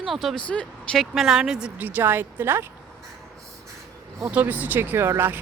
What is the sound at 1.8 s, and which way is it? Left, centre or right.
Speech, right.